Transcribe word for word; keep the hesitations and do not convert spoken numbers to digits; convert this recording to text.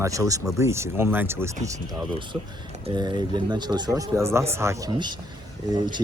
Çalışmadığı için, online çalıştığı için daha doğrusu e, evlerinden çalışıyorlarmış. Biraz daha sakinmiş. E, içeri